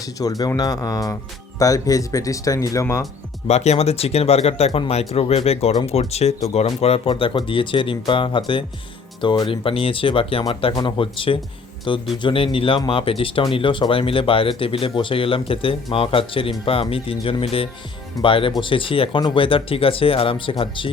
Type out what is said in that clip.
চলবেও না, তাই ভেজ প্যাটিসটাই নিল মা। বাকি আমাদের চিকেন বার্গারটা এখন মাইক্রোওয়েভে গরম করছে। তো গরম করার পর দেখো দিয়েছে রিম্পা হাতে, তো রিম্পা নিয়েছে, বাকি আমারটা এখনও হচ্ছে। তো দুজনে নিলাম, মা প্যাটিসটাও নিল, সবাই মিলে বাইরে টেবিলে বসে গেলাম খেতে। মা খাচ্ছে, রিম্পা, আমি তিনজন মিলে বাইরে বসেছি। এখনও ওয়েদার ঠিক আছে, আরামসে খাচ্ছি।